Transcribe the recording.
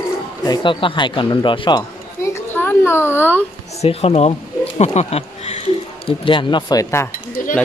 Đấy, koj hais kom nrov nrov soj. Xwb qhob noom. Xwb qhob noom. Ib pliag noj fawm tag. Lawv.